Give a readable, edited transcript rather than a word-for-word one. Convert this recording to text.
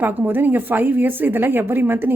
பார்க்கும்போது நீங்கள் 5 இயர்ஸ் இதில் எவ்ரி மந்த்.